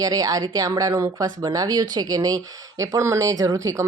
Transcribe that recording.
ક્યારે આ રીતે આમળાનો મુખવાસ બનાવ્યો છે કે નહીં એ પણ મને જરૂરથી.